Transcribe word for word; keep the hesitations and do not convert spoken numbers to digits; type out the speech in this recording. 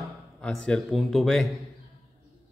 Hacia el punto B.